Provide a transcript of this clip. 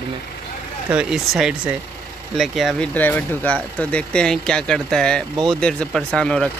में, तो इस साइड से लेके अभी ड्राइवर ढुका, तो देखते हैं क्या करता है। बहुत देर से परेशान हो रखा।